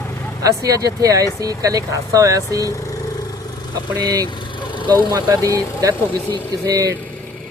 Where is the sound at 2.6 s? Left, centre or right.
Left.